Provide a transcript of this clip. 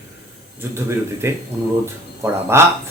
যুদ্ধবিরতিতে অনুরোধ করা বা।